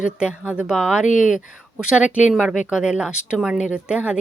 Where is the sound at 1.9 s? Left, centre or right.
Right; by 3.9 s centre.